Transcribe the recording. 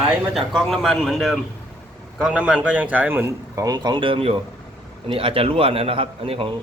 มาจากก๊อกน้ำมันเหมือนเดิม ก๊อกน้ำมันก็ยังใช้เหมือนของเดิมอยู่ อันนี้อาจจะรั่วนะครับ อันนี้ของ